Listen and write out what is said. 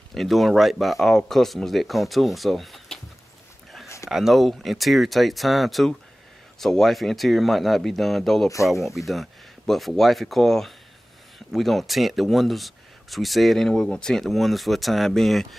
And doing right by all customers that come to them. So I know interior takes time too. So wifey interior might not be done. Dolo probably won't be done. But for wifey car, we're going to tint the windows, which we said anyway, we're going to tint the windows for a time being.